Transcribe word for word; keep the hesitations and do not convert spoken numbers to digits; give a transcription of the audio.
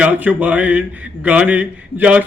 আছো মায়ের গানে যা।